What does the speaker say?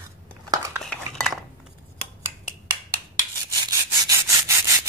(no speech)